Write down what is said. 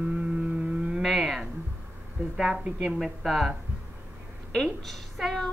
Man. Does that begin with the H sound?